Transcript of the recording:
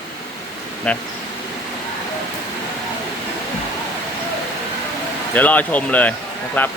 นะ เดี๋ยวรอชมเลยนะครับ